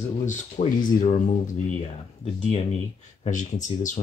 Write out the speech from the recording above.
It was quite easy to remove the DME. As you can see, this one.